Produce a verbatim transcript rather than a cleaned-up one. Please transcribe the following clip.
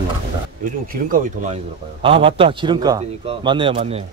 요즘 기름값이 더 많이 들어가요. 아, 맞다. 기름값. 맞네요, 맞네요.